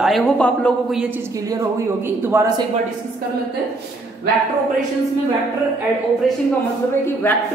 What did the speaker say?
I hope आप लोगों को ये चीज क्लियर हो गई होगी। दोबारा से एक बार डिस्कस कर लेते हैं। वेक्टर ऑपरेशंस में वेक्टर ऑपरेशन का मतलब है कि वेक्टर।